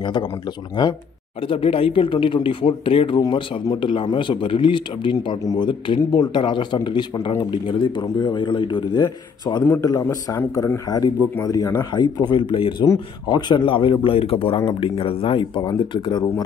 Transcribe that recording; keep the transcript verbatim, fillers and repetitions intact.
கமெண்ட்டில் சொல்லுங்கள். அடுத்த update I P L twenty twenty four trade rumours. அது மட்டும் இல்லாமல் ஸோ இப்போ ரிலீஸ்ட் அப்படின்னு பார்க்கும்போது ட்ரெண்ட் போல்ட்டை ராஜஸ்தான் ரிலீஸ் பண்ணுறாங்க அப்படிங்கிறது இப்போ ரொம்பவே வைரல் ஆகிட்டு வருது. ஸோ அது மட்டும் இல்லாமல் சாம் கரன், ஹாரி ப்ரூக் மாதிரியான ஹை ப்ரொஃபைல் பிளேயர்ஸும் ஆப்ஷனில் அவைலபிளாக இருக்க போகிறாங்க அப்படிங்கிறது தான் இப்போ வந்துட்டு இருக்கிற ரூமர்.